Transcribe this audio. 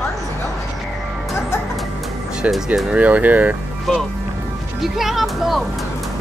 Shit is getting real here. Both. You can't have both.